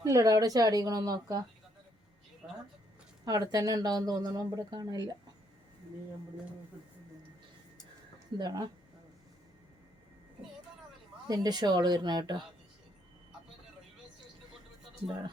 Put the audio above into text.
ഇല്ലടാ, അവിടെ ചാടിക്കണോ നോക്കാം. അവിടെ തന്നെ ഉണ്ടാവും തോന്നണു, ഇവിടെ കാണാനില്ല. ഇതാണ് ഇതിന്റെ ഷോൾ വരുന്നത് കേട്ടോ. ഇതാണ്.